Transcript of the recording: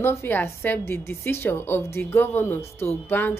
No fit accept the decision of the governors to ban.